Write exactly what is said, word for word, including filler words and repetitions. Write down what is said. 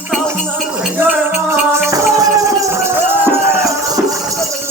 ఉన్నాడు. అయ్యో.